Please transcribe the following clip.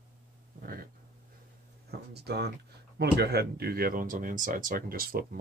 Alright, that one's done. I'm going to go ahead and do the other ones on the inside so I can just flip them.